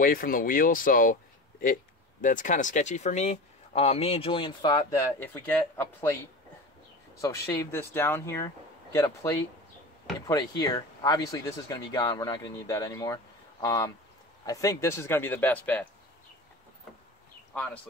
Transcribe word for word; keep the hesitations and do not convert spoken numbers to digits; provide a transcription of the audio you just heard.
Away from the wheel, so it that's kind of sketchy for me. Uh, me and Julian thought that if we get a plate, so shave this down here, get a plate, and put it here. Obviously, this is gonna be gone. We're not gonna need that anymore. Um, I think this is gonna be the best bet, honestly.